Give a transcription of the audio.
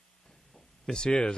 This is